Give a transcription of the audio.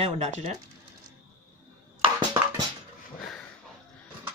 Or nitrogen.